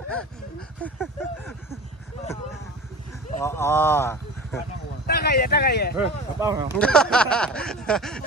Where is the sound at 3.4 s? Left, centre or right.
Centre.